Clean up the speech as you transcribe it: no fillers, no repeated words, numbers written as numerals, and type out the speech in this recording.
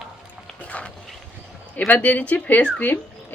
এবার দিয়ে দিচ্ছি ফ্রেশ ক্রিম।